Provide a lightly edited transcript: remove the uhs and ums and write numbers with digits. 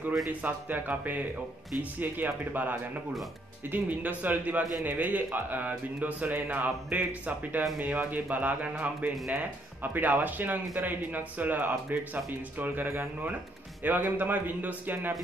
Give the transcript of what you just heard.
Security තත්ත්වයක් අපේ PC එකේ අපිට බලා ගන්න පුළුවන්. ඉතින් Windows වලදී වගේ නෙවෙයි, Windows වල එන අප්ඩේට්ස් අපිට මේ වගේ බලා ගන්න හම්බෙන්නේ නැහැ. අපිට අවශ්‍ය නම් විතරයි Linux වල අප්ඩේට්ස් අපි ඉන්ස්ටෝල් කරගන්න ඕන. ඒ වගේම තමයි Windows කියන්නේ අපි.